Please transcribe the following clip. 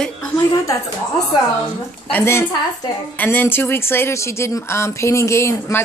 Oh my God, that's awesome. That's fantastic. And then 2 weeks later, she did Pain and Gain, my